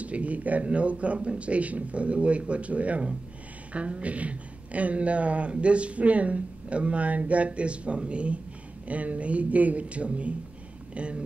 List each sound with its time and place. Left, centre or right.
0.0 s speech: right